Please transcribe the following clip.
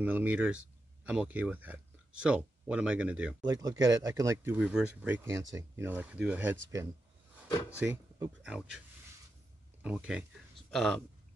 Millimeters. I'm okay with that. So what am I going to do? Like, look at it. I can like do reverse breakdancing. You know, I could do a head spin. See? Oops, ouch. Okay.